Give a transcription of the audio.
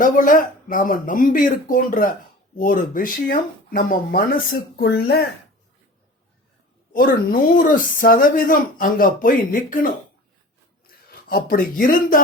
கடவுளை நாம நம்பி இருக்கோன்ற ஒரு விஷயம் நம்ம மனசுக்குள்ள ஒரு 100% அங்க போய் நிக்கணும். அப்படி இருந்தா.